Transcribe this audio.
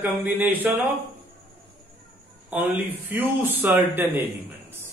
Combination of only few certain elements.